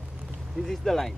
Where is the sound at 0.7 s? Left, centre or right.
Centre.